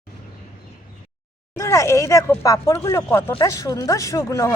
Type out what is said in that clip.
বন্ধুরা, এই দেখো পাঁপড়গুলো কতটা সুন্দর শুকনো।